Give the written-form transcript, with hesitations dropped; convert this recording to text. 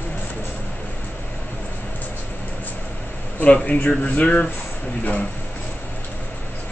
What up, Injured Reserve? How you doing?